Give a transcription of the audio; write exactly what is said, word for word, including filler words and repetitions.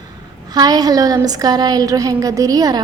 Hi, hello, ನಮಸ್ಕಾರ. ಎಲ್ಲರೂ ಹೆಂಗದಿರಿ? ಆರಾಮ.